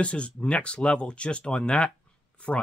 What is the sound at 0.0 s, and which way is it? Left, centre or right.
Speech, left.